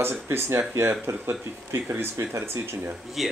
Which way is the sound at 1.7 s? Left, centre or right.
Right.